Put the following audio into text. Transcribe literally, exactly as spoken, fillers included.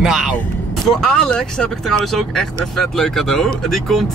Nou. Voor Alex heb ik trouwens ook echt een vet leuk cadeau. Die komt